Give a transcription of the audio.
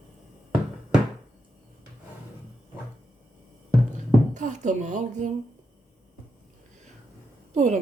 Tahtamı aldım.